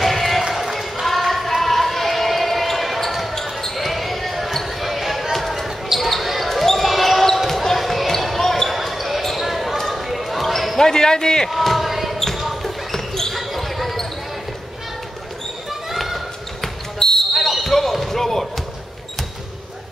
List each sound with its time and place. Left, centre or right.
0.0 s run: centre
0.4 s a sound: centre
3.0 s basketball bounce: centre
8.6 s basketball bounce: centre
10.8 s basketball bounce: left
11.5 s battle cry: centre
12.4 s basketball bounce: centre
12.9 s basketball bounce: centre
13.4 s basketball bounce: centre
15.9 s basketball bounce: centre
17.3 s basketball bounce: centre